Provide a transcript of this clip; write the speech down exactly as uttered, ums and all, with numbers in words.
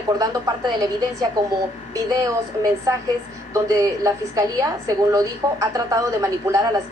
Recordando parte de la evidencia como videos, mensajes, donde la fiscalía, según lo dijo, ha tratado de manipular a las